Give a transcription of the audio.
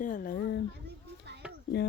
Lawv.